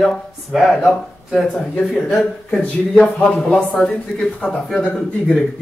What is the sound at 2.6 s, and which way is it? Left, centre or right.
Speech, left.